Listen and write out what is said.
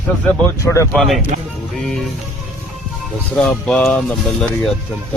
बहुत छोटे पानी. ಇಡೀ ದಸರಾ ಹಬ್ಬ ನಮ್ಮೆಲ್ಲರಿಗೆ ಅತ್ಯಂತ.